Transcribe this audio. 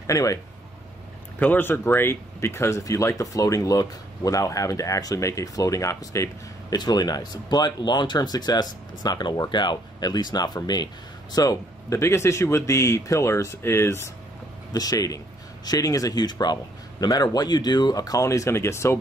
Anyway, pillars are great because if you like the floating look without having to actually make a floating aquascape, it's really nice. But long-term success, it's not going to work out, at least not for me. So the biggest issue with the pillars is the shading. Shading is a huge problem. No matter what you do, a colony is going to get so